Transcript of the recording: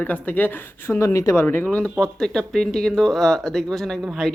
কাছ থেকে সুন্দর নিতে পারবেন। এগুলো কিন্তু প্রত্যেকটা প্রিন্টই কিন্তু দেখতে পাচ্ছেন একদম হাই।